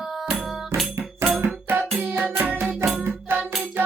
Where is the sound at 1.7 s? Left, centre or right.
Right.